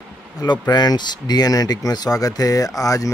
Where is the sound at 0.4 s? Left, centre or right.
Left.